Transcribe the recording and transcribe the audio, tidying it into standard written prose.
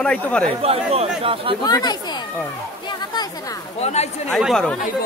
আইতো পারে। আইবো আরো।